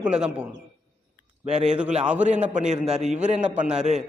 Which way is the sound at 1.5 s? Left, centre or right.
Right.